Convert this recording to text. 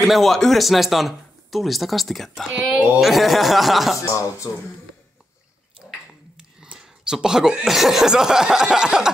Mehua yhdessä näistä on tulista kastiketta. Ei. Se on paha, kun.